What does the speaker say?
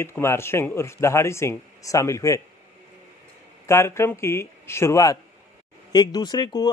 कुमार सिंह उर्फ दहाड़ी सिंह शामिल हुए। कार्यक्रम की शुरुआत एक दूसरे को।